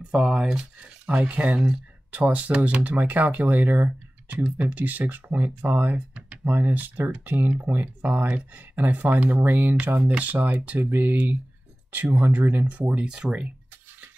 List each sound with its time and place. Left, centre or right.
0.1 s speech: centre